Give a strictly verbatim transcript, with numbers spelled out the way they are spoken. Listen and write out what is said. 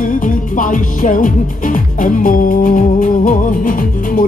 De paixão, amor.